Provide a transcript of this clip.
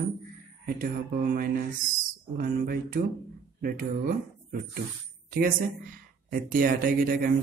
এইটো হ'ব -1/2, এইটো হ'ব √2। ঠিক আছে, এতিয়া আটাইকেইটাক আমি।